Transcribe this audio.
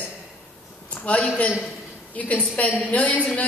Well, you can spend millions and millions.